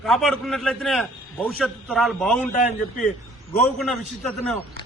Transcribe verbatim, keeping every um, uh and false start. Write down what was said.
కాపాడుకున్నట్లయితేనే భవిష్యత్తు తరాలు బాగుంటాయని చెప్పి గోవుకున్న విశిష్టతను.